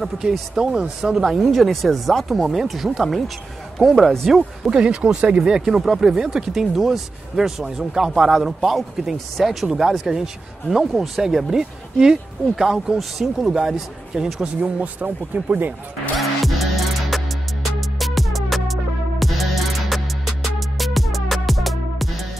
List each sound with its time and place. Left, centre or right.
0.6 s speech: centre
1.2 s speech: centre
4.6 s speech: centre
5.3 s speech: centre
14.6 s speech: right
16.2 s music: centre